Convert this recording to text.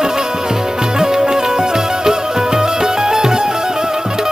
(no speech)